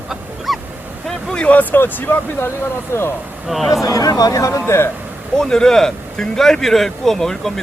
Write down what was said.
태풍이 와서 집 앞이 난리가 났어요. 그래서 일을 많이 하는데 오늘은 등갈비를 구워 먹을 겁니다.